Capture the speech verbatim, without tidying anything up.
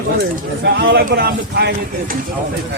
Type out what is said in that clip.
লাগবে না, আপনি খাই নিতে।